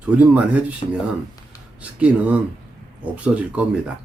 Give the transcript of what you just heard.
조립만 해주시면 습기는 없어질 겁니다.